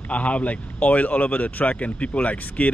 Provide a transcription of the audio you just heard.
I have like oil all over the track and people like skid.